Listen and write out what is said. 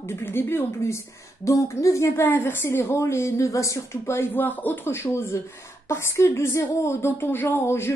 Depuis le début en plus. Donc ne viens pas inverser les rôles et ne va surtout pas y voir autre chose. Parce que de zéro dans ton genre, je